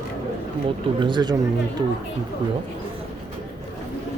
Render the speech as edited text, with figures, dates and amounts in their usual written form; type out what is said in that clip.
뭐 또 면세점 또 있고요.